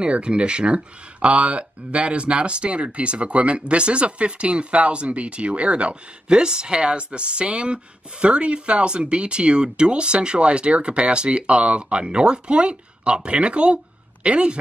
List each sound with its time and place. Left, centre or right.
0.0 s speech: right
1.2 s speech: right
6.2 s speech: right